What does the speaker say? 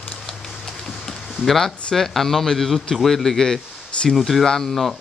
Grazie a nome di tutti quelli che si nutriranno.